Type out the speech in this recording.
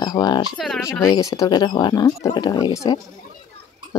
হয়ে গেছে, তরকারিটা হওয়া না, তরকারিটা হয়ে গেছে। তো।